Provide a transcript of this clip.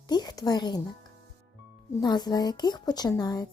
Тих тваринок, назва яких починається.